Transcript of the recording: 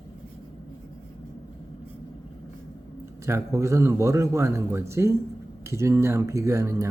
자, 거기서는 뭐를 구하는 거지? 기준량 비교하는 양.